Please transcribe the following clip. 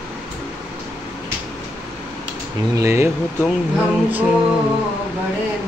मिले हो तुम हमको बड़े।